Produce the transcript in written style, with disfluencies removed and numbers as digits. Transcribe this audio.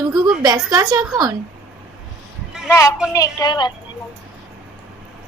তুমি কি খুব ব্যস্ত আছো এখন? না, এখন নেই, একটু আগে ব্যস্ত ছিলাম।